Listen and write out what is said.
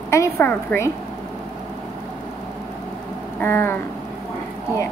Any Pharmaprix. Yeah.